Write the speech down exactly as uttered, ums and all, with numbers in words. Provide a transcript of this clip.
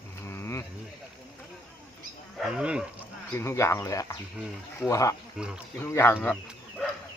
อืม อืม กินทุกอย่างเลยอะ อืม กลัว อืม กินทุกอย่างอะ